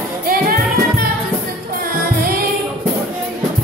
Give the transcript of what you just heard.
And I got nothing to climb.